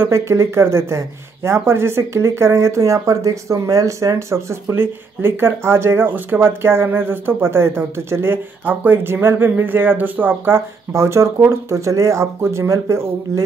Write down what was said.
पे क्लिक कर देते हैं। यहाँ पर जैसे क्लिक करेंगे तो यहाँ पर देख सकते हो mail send successfully लिख कर आ जाएगा। उसके बाद क्या करना है दोस्तों बता देता हूँ। तो चलिए आपको एक जीमेल पे मिल जाएगा दोस्तों आपका वाउचर कोड। तो चलिए आपको जीमेल पे ले।